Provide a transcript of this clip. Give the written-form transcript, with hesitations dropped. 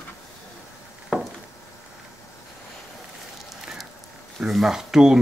Le marteau